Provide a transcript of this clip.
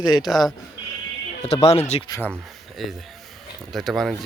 যে এটা একটা বাণিজ্যিক ফার্ম, এই যে এটা একটা বাণিজ্যিক।